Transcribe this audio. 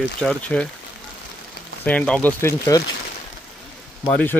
ये चर्च है, Saint Augustine church. बारिश हो।